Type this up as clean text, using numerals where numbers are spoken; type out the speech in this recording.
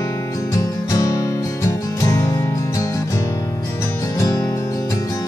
(no speech)